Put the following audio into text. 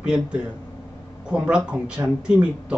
เพียงแต่ความรักของฉันที่มีต่อ